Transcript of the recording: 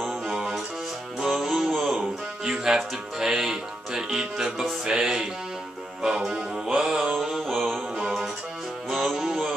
Whoa, whoa, whoa. You have to pay to eat the buffet. Oh, whoa, whoa, whoa, whoa, whoa.